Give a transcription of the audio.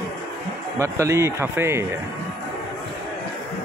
บัตเตอรี่คาเฟ่